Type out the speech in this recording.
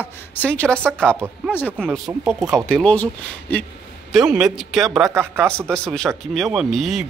Sem tirar essa capa. Mas eu, como eu sou um pouco cauteloso e tenho medo de quebrar a carcaça dessa bicha aqui, meu amigo.